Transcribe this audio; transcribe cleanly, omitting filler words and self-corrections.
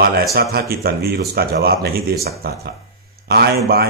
ऐसा था कि तनवीर उसका जवाब नहीं दे सकता था। आए बाएं।